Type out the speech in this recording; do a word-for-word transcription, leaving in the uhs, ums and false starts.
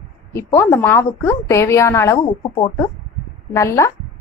இப்போ அந்த மாவுக்கு தேவையான அளவு உப்பு போட்டு நல்லா